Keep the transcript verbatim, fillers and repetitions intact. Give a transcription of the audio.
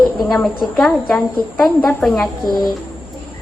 Dengan mencegah jangkitan dan penyakit.